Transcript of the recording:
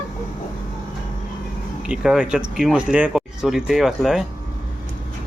एका ह्याच्यात किंग बसले आहे, चोर इथे बसलाय.